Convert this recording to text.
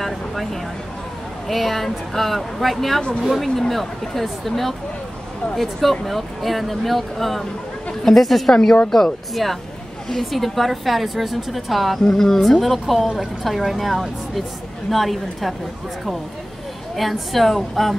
Out of it by hand. And right now we're warming the milk because the milk, it's goat milk, and the milk. And this is from your goats? Yeah. You can see the butterfat has risen to the top. Mm-hmm. It's a little cold. I can tell you right now, it's not even tepid. It's cold. And so.